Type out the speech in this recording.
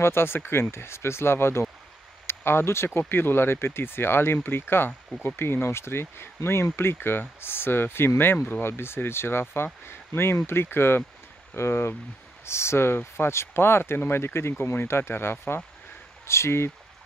Învăța să cânte spre slava Domnului. A aduce copilul la repetiție, a-l implica cu copiii noștri, nu implică să fii membru al Bisericii Rafa, nu implică să faci parte numai decât din comunitatea Rafa, ci